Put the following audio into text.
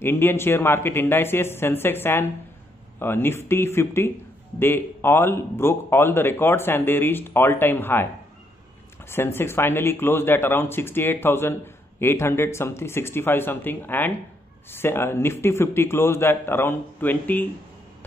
Indian share market indices, Sensex and Nifty 50, they all broke all the records and they reached all-time high. Sensex finally closed at around 68,800 something, 65 something, and Nifty 50 closed at around 20.